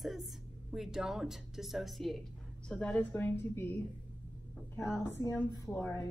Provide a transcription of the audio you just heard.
We don't dissociate. So that is going to be calcium fluoride.